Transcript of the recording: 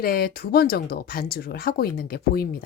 두 번 정도 반주를 하고 있는 게 보입니다.